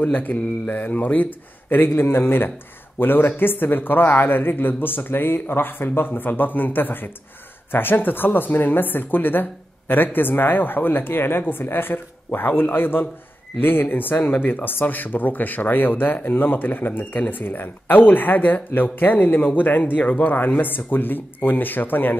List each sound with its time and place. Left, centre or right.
0.0 s speech: left
2.0 s speech: left